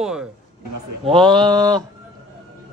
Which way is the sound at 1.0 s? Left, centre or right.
Centre.